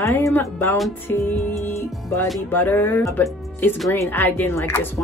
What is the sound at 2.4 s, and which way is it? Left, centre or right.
Speech, left.